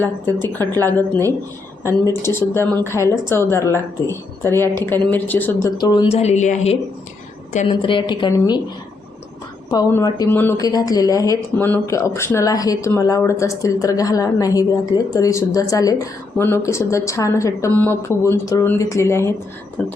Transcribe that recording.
लागते, तिखट लागत नाही आणि मिरचीसुद्धा मग खायला चवदार लागते. तर या ठिकाणी मिरचीसुद्धा तळून झालेली आहे. त्यानंतर या ठिकाणी मी पाऊण वाटी मनुके घातलेले आहेत. मनुके ऑप्शनल आहे, तुम्हाला आवडत असतील तर घाला, नाही घातले तरीसुद्धा चालेल. मनुकेसुद्धा छान असे टम्म फुगून तळून घेतलेले आहेत. तर.